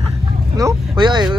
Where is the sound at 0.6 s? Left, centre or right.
Centre.